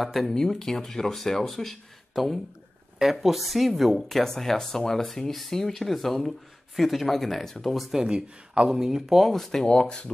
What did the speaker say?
Até 1500 graus Celsius. Então, é possível que essa reação ela se inicie utilizando fita de magnésio. Então, você tem ali alumínio em pó, você tem óxido.